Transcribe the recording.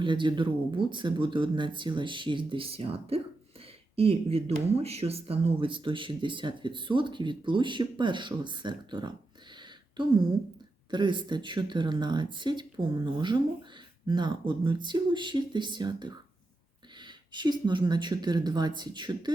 Вигляді дробу це буде 1,6, і відомо, що становить 160% від площі першого сектора. Тому 314 помножимо на 1,6. 6 множимо на 4 – 24.